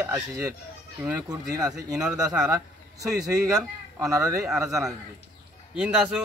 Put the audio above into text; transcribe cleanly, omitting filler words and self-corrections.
ICJ criminal court ziín asé, iínor de asé añára sóiyi sóiyi gán onoráre añára zanai di. Iín de asé.